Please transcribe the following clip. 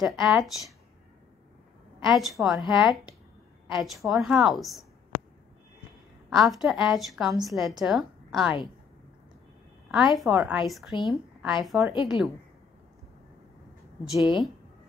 H, H for hat, H for house. After H comes letter I. I for ice cream, I for igloo. J.